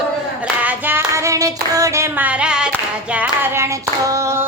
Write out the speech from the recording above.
રાજા રણ છોડ, મારા રાજા રણ છોડ.